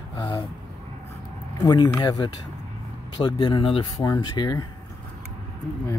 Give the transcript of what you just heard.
When you have it plugged in in other forms here, my